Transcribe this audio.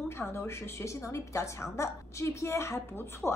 通常都是学习能力比较强的，GPA 还不错。